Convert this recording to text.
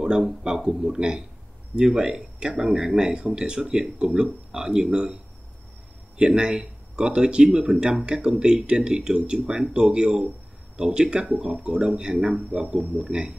Cổ đông vào cùng một ngày. Như vậy, các băng đảng này không thể xuất hiện cùng lúc ở nhiều nơi. Hiện nay, có tới 90% các công ty trên thị trường chứng khoán Tokyo tổ chức các cuộc họp cổ đông hàng năm vào cùng một ngày.